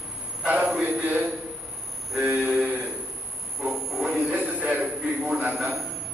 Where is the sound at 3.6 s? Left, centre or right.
Centre.